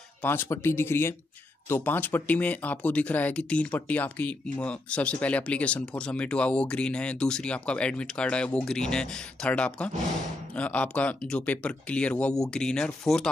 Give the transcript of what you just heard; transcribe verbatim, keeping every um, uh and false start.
पांच पट्टी दिख रही है। तो पांच पट्टी में आपको दिख रहा है कि तीन पट्टी आपकी सबसे पहले application for submit हुआ वो ग्रीन है, दूसरी आपका एडमिट कार्ड आया वो ग्रीन है, थर्ड आपका आपका जो पेपर क्लियर हुआ वो ग्रीन है, और फोर्थ।